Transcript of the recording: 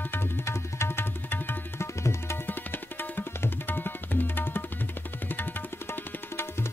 (no speech)